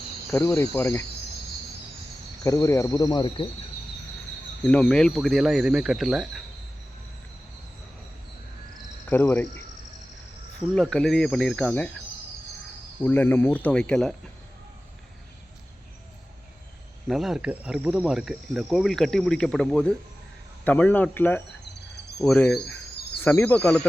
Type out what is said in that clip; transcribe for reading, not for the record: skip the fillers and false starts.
கருவறை பாருங்கள், கருவறை அற்புதமாக இருக்குது. இன்னும் மேல் பகுதியெல்லாம் எதுவுமே கட்டலை. கருவறை ஃபுல்லாக கல்லிலேயே பண்ணியிருக்காங்க. உள்ளே இன்னும் மூர்த்தம் வைக்கலை. நல்லா இருக்குது, அற்புதமாக இருக்குது. இந்த கோவில் கட்டி முடிக்கப்படும் போது தமிழ்நாட்டில் ஒரு சமீப காலத்தில்.